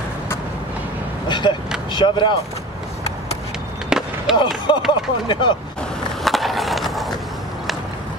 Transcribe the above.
Shove it out. Oh no.